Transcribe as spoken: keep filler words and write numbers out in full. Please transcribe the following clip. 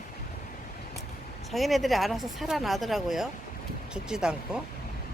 자기네들이 알아서 살아나더라고요. 죽지도 않고.